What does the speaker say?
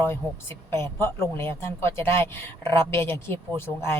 2568 เพราะลงแล้วท่านก็จะได้รับเบี้ยยังชีพผู้สูงอา